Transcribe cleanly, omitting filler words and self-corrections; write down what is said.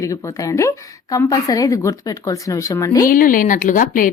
విరిగిపోతాయండి. Compulsory ఇది గుర్తుపెట్టుకోవాల్సిన విషయం అండి. నీళ్లు లేనట్లుగా ప్లేట్.